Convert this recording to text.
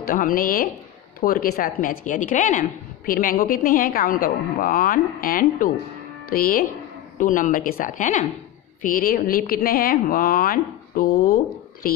तो हमने ये 4 के साथ मैच किया, दिख रहे हैं ना। फिर मैंगो कितनी है काउंट करो, 1 एंड 2, तो ये 2 नंबर के साथ है ना। फिर ये लीफ कितने हैं, 1 2 3।